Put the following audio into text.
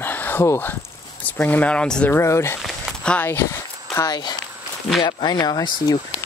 Oh, let's bring him out onto the road. Hi. Hi. Yep, I know, I see you.